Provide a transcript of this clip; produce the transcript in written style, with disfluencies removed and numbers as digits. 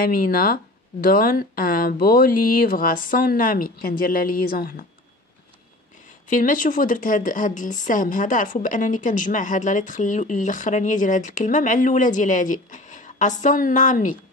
Amina donne un beau livre à son ami. كندير la liaison هنا. فين ما تشوفوا درت هاد السهم هذا، عرفوا بأنني كنجمع هاد la lettre الاخرانية ديال هاد الكلمة مع الأولى ديال هادي، à son ami.